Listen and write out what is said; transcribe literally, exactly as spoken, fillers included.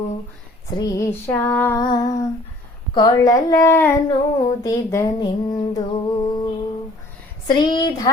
Shreesha ಕೊಳಲನೂದಿದನೆಂದು. Shridhara.